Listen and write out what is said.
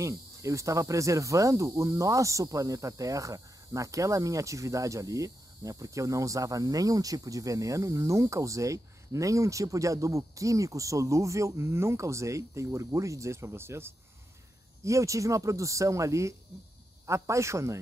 Eu estava preservando o nosso planeta Terra naquela minha atividade ali, né, porque eu não usava nenhum tipo de veneno, nunca usei, nenhum tipo de adubo químico solúvel, nunca usei, tenho orgulho de dizer isso para vocês. E eu tive uma produção ali apaixonante.